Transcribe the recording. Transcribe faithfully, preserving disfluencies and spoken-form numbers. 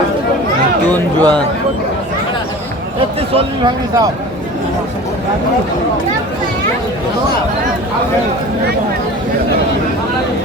নতুন জোয়ান। চল্লিশ ভাঙি চাও।